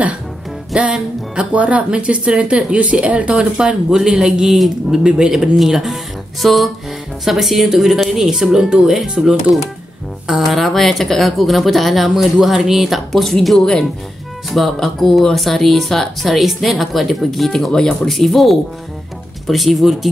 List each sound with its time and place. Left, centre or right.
0.7 s music: centre
1.5 s speech: right
3.3 s speech: centre
5.0 s speech: centre
5.3 s speech: centre